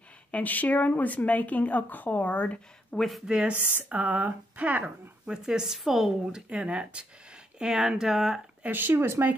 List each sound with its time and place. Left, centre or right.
0.3 s speech: left
3.0 s speech: centre
3.3 s a woman's voice: centre
3.5 s speech: right
5.2 s a woman's voice: centre
8.6 s speech: right